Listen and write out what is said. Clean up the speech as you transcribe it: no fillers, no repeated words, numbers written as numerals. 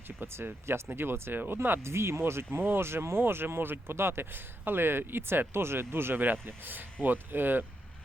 Типу, це ясне діло, це одна, дві можуть подати, але і це теж дуже вряд ли. От.